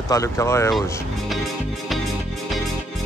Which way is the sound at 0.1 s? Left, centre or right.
Centre.